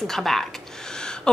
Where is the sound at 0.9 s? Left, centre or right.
Centre.